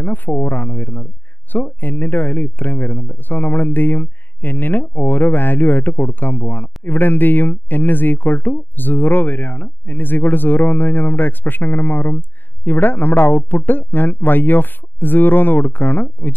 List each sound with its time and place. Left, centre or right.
0.0 s speech: left